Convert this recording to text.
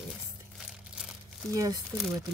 Este. Y este lo voy a tener.